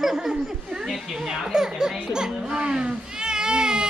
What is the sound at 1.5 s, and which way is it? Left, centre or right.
A child's voice, centre.